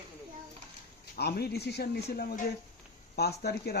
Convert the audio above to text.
আমি ডিসিশন নিয়েছিলাম যে 5 তারিখের।